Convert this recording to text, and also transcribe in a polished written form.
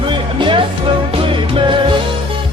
တွေအမြဲဆုံးတွေ့မယ်။